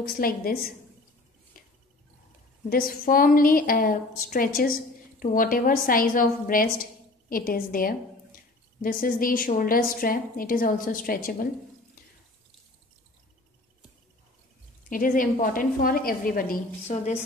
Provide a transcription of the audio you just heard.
Looks like this. This firmly stretches to whatever size of breast it is there. This is the shoulder strap. It is also stretchable. It is important for everybody. So this